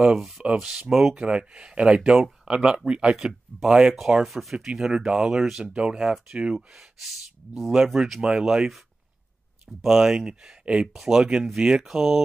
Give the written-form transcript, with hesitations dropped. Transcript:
of smoke, and I could buy a car for $1,500 and don't have to leverage my life buying a plug-in vehicle.